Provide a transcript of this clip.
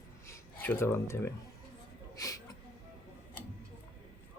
সুতা বাঁধতে হবে।